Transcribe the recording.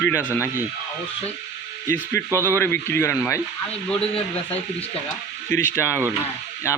Speed আছে নাকি? অবশ্যই। স্পিড কত করে বিক্রি করেন ভাই? আমি বডি রেট বেচাই 30 টাকা। 30 টাকা করে। হ্যাঁ।